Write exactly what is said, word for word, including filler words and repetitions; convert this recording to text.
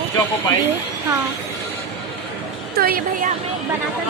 Choco पाई। हाँ, तो ये भैया हमें बनाकर।